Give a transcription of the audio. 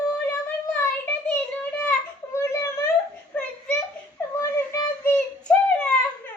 আমার বলটা দিল না, বলে আমার হচ্ছে বলটা দিচ্ছে না।